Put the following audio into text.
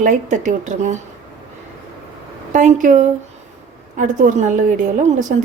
Like தட்டி விட்ருங்க. Thank you. அடுத்து ஒரு நல்ல வீடியோவில் உங்களை சந்தி.